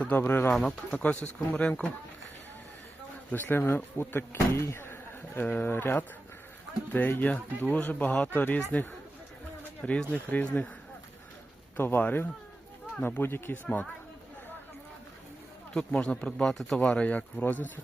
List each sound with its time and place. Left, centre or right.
0.0 s speech: left
0.5 s speech: centre
3.3 s speech: left
11.8 s speech: left
15.7 s speech: centre